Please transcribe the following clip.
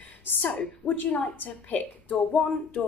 So, would you like to pick door 1, door